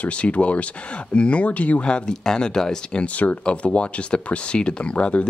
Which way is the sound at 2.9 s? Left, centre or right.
Left.